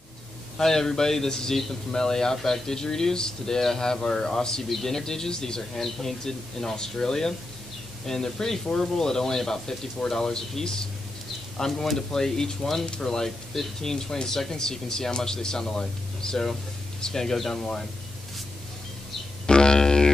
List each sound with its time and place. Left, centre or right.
0.6 s a man's voice: centre
4.6 s a man's voice: centre
19.4 s music: left